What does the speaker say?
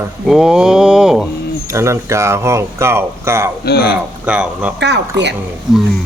โอ้ อันนั้นกาฮ้อง 9999 เนาะ 98